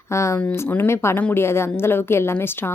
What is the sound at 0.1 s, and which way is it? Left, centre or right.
A woman's voice, left.